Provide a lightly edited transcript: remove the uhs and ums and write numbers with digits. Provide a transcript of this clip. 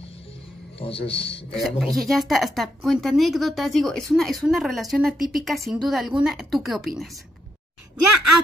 Entonces, O sea, ya hasta cuenta anécdotas, digo, es una relación atípica sin duda alguna. ¿Tú qué opinas? Ya.